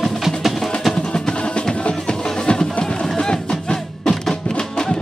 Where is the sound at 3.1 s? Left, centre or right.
Left.